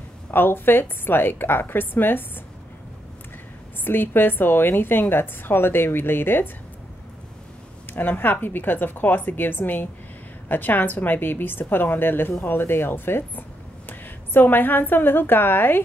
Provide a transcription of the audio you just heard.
outfits like Christmas sleepers or anything that's holiday related. And I'm happy because of course it gives me a chance for my babies to put on their little holiday outfits. So my handsome little guy.